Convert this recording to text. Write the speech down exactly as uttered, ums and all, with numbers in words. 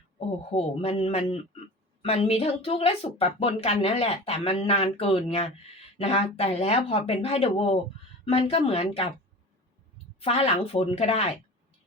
โอ้โห มันมัน มันมีทั้งทุกข์และสุขปะปนกันนั่นแหละ แต่มันนานเกินไงนะคะ แต่แล้วพอเป็นไพ่ The World มันก็เหมือนกับ ฟ้าหลังฝนก็ได้